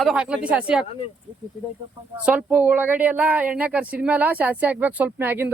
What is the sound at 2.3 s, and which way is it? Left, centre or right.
Speech, centre.